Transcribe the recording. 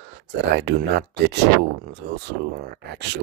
That I do not ditch those who are actually.